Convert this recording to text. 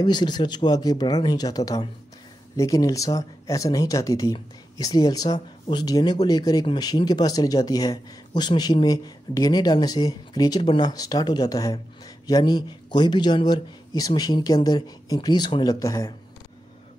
इस रिसर्च को आगे बढ़ाना नहीं चाहता था, लेकिन एल्सा ऐसा नहीं चाहती थी। इसलिए एल्सा उस डीएनए को लेकर एक मशीन के पास चली जाती है। उस मशीन में डीएनए डालने से क्रिएचर बनना स्टार्ट हो जाता है, यानी कोई भी जानवर इस मशीन के अंदर इंक्रीज़ होने लगता है।